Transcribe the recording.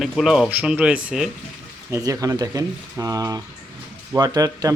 অনেকগুলো অপশন রয়েছে। এই যে এখানে দেখেন, ওয়াটার।